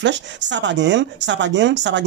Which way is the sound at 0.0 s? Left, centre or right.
Right.